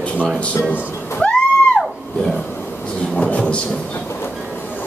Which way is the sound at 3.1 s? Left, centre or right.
Left.